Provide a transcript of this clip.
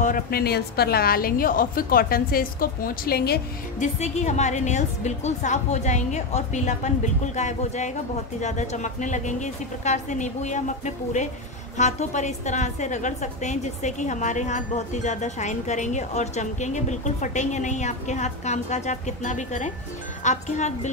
और अपने नेल्स पर लगा लेंगे और फिर कॉटन से इसको पोंछ लेंगे, जिससे कि हमारे नेल्स बिल्कुल साफ़ हो जाएंगे और पीलापन बिल्कुल गायब हो जाएगा, बहुत ही ज़्यादा चमकने लगेंगे। इसी प्रकार से नींबू ये हम अपने पूरे हाथों पर इस तरह से रगड़ सकते हैं, जिससे कि हमारे हाथ बहुत ही ज़्यादा शाइन करेंगे और चमकेंगे, बिल्कुल फटेंगे नहीं आपके हाथ। कामकाज आप कितना भी करें आपके हाथ।